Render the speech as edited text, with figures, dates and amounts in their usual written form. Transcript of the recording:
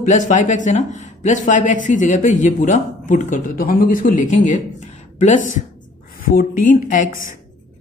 Plus 5x है ना, plus 5x की जगह पे ये पूरा पुट कर दो। तो हम लोग इसको लिखेंगे प्लस 14x।